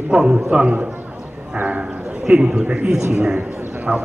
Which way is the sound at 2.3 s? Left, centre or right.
Centre.